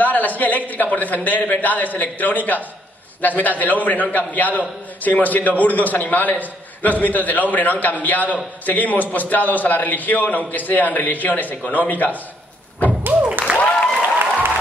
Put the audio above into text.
A la silla eléctrica por defender verdades electrónicas. Las metas del hombre no han cambiado, seguimos siendo burdos animales. Los mitos del hombre no han cambiado, seguimos postrados a la religión, aunque sean religiones económicas.